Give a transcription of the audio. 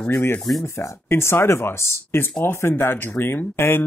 Really agree with that. Inside of us is often that dream, and